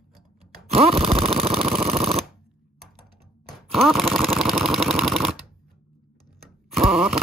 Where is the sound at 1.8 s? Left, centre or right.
Centre.